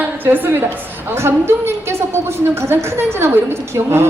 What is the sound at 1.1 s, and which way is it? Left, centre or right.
A woman's voice, right.